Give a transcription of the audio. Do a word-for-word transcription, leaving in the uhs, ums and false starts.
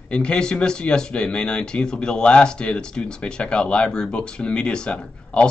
In case you missed it yesterday, May nineteenth will be the last day that students may check out library books from the Media Center.